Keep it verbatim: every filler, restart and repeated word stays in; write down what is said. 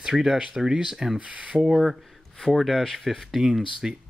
three dash thirties and four four dash fifteens. The